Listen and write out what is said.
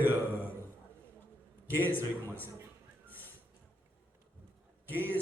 KS. Ravikumar sir. KS.